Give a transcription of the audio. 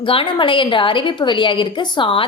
கனமழை என்ற அறிவிப்பு வெளியாகியிருக்கு. ஸோ